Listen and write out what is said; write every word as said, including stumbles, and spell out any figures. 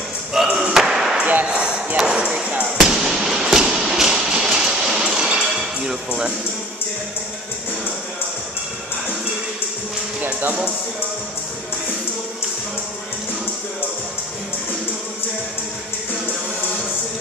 Yes, yes, great job. Beautiful lift. You got a double?